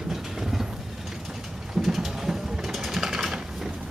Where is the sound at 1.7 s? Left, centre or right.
Centre.